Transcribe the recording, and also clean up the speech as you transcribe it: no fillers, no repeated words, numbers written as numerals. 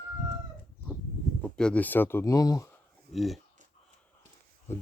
По 51 і.